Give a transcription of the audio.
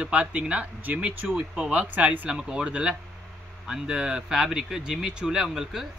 பார்த்தீங்கன்னா ஜிம்மி சூ இப்போ ஒர்க் சாரீஸ் நமக்கு ஓடுதில்ல, அந்த ஃபேப்ரிக்கு ஜிம்மிச்சூவில் உங்களுக்கு.